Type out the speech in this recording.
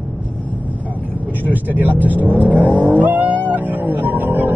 Okay. We'll just do a steady lap to start, okay?